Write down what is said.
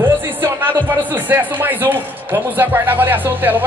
Posicionado para o sucesso, mais um. Vamos aguardar a avaliação tela.